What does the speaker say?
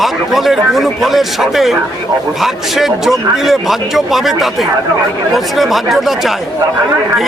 ভাগফলের গুণফলের সাথে ভাগশেষ যোগ দিলে ভাজ্য পাবে তাতে, প্রশ্নে ভাজ্যটা চায়।